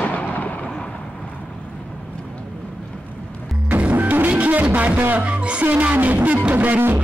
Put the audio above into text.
टुँडिखेलबाट सेना नेतृत्व गरी।